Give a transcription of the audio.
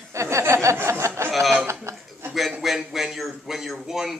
When you're one